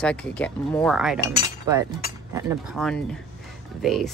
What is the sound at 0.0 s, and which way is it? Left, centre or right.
Speech, centre.